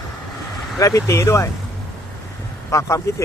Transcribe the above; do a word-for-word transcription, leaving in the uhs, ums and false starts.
และพี่ตีด้วย ฝากความคิดถึง